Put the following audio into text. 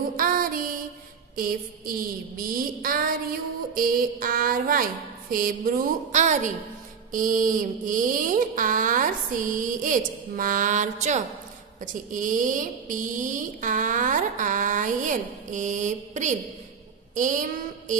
R E. F E B R U A R Y, February. M A R C H, March. પછી A P R I L, April. M.